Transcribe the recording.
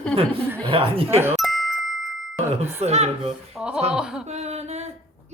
아니에요. 없어요, 그런 거. 어허. 표현은.